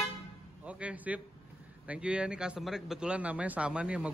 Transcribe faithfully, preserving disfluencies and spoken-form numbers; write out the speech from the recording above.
Oke, sip. Thank you ya, ini customer kebetulan namanya sama nih sama.